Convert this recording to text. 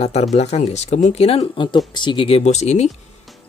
Latar belakang guys. Kemungkinan untuk si GG Boss ini